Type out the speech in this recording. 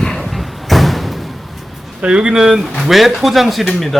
자, 여기는 외포장실입니다.